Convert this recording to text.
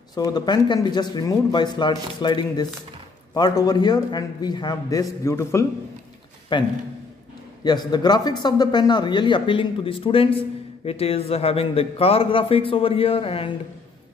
So the pen can be just removed by sliding this part over here, and we have this beautiful pen. Yes, the graphics of the pen are really appealing to the students. It is having the car graphics over here and